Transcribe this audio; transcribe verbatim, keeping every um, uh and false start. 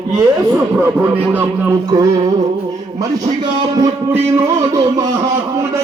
యేసు ప్రభుని నమ్ముకో. మనిషిగా పుట్టినోడు మహాత్ముడై.